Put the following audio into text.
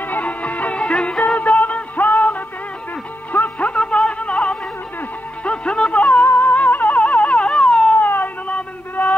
Dindir dəmir şalı bindir, tutunu boynuna mindir, tutunu boynuna mindir.